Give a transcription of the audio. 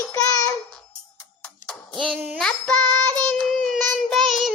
என்னப்பாவின் அன்பை.